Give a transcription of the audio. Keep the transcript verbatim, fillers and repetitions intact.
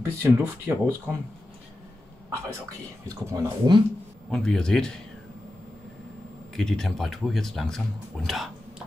Bisschen Luft hier rauskommen. Aber ist okay. Jetzt gucken wir nach oben. Und wie ihr seht, geht die Temperatur jetzt langsam runter.